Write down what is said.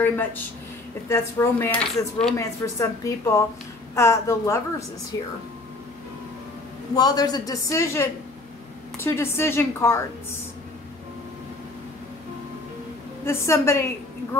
Much, if that's romance, that's romance for some people. The Lovers is here. Well, there's a decision, two decision cards. This somebody